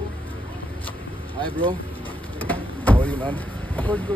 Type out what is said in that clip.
Hi bro, how are you man? Good.